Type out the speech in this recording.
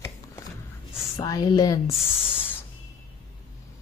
Silence.